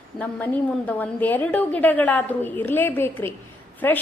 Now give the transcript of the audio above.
ನಮ್ಮ ಮನೆ ಮುಂದೆ ಒಂದೆರಡು ಗಿಡಗಳಾದರೂ ಇರಲೇಬೇಕ್ರಿ. ಫ್ರೆಶ್.